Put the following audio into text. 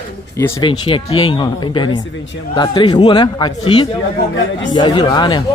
E esse ventinho aqui, hein, Perninha? Dá três ruas, né? Aqui e aí de lá, né?